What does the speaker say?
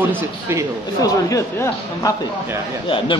How does it feel? It feels really good, yeah, I'm happy. Yeah. Yeah, no.